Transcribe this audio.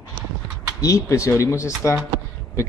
Y pues si abrimos esta